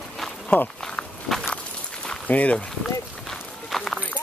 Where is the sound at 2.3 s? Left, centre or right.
Left.